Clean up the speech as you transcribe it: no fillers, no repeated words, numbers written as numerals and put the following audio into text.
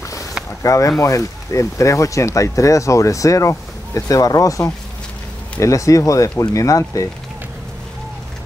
Acá vemos el 383 sobre 0, este Barroso. Él es hijo de Fulminante.